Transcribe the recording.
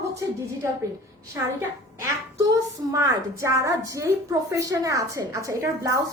হচ্ছে digital print. শাড়িটা এত স্মার্ট, যারা যেই প্রফেশনে আছেন। আচ্ছা, এটার ব্লাউজ।